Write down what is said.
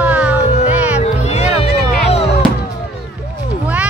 They're beautiful. Wow.